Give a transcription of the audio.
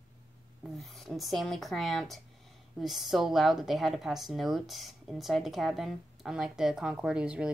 Insanely cramped. It was so loud that they had to pass notes inside the cabin. Unlike the Concorde, it was really